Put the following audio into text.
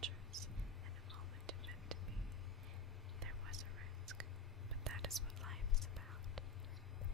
And a moment it meant to be. There was a risk, but that is what life is about.